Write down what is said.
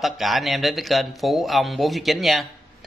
Tất cả anh em đến với kênh Phú Ông 4 9 nha.